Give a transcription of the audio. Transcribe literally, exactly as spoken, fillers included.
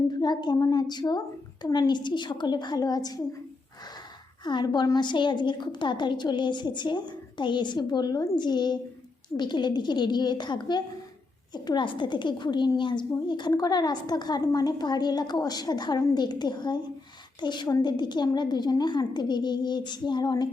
বন্ধুরা, কেমন আছো তোমরা? নিশ্চয়ই সকলে ভালো আছো। আর বরমশাই আজকে খুব তাড়াতাড়ি চলে এসেছে, তাই এসে বলল যে বিকেলের দিকে রেডি হয়ে থাকবে, একটু রাস্তা থেকে ঘুরিয়ে নিয়ে আসবো। এখানকার রাস্তাঘাট মানে পাহাড়ি এলাকা অসাধারণ দেখতে হয়। তাই সন্ধ্যের দিকে আমরা দুজনে হাঁটতে বেরিয়ে গিয়েছি আর অনেক।